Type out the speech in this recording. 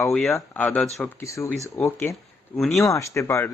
হাউইয়া, আদাদ সব কিছু is okay, উনিও আসতে পারবে।